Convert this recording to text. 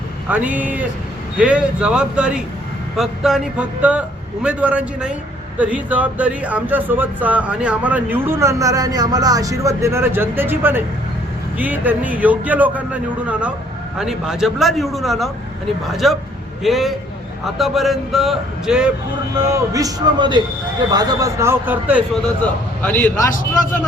आणि हे जबाबदारी फक्त आणि फक्त उमेदवारांची नाही, तर ही जबाबदारी आमच्यासोबत आणि आम्हाला निवडून आणणाऱ्या आणि आम्हाला आशीर्वाद देणाऱ्या जनतेची पण आहे की त्यांनी योग्य लोकांना निवडून आणावं आणि भाजपला निवडून आणावं. आणि भाजप हे आतापर्यंत जे पूर्ण विश्वमध्ये जे भाजप आज नाव करतंय स्वतःचं आणि राष्ट्राचं.